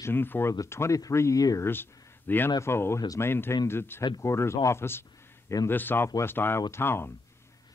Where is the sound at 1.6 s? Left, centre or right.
Left.